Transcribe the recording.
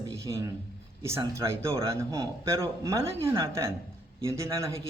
Sabihin isang traidor, ano ho. Pero malay nga natin, yun din ang nakikita.